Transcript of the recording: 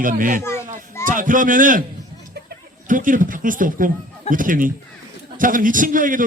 같네. 자, 그러면은 조끼를 바꿀 수도 없고 어떻게 하니? 자, 그럼 이 친구에게도.